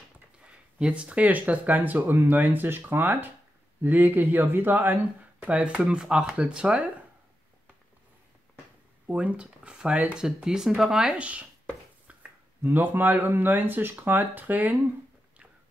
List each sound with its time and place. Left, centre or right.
0.5 s speech: centre; by 3.3 s right
3.8 s speech: right
5.5 s speech: right
9.0 s speech: right; by 11.1 s centre
11.1 s speech: right
12.1 s a sound: right
12.6 s speech: right